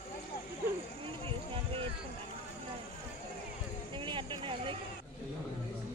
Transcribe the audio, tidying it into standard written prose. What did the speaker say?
ముందుకు చూసిన అటు పోయి ఎత్తుకుంటాను. అడ్డున్నాయి.